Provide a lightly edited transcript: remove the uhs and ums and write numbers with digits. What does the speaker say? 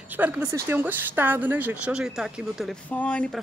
Espero que vocês tenham gostado, né, gente? Deixa eu ajeitar aqui meu telefone para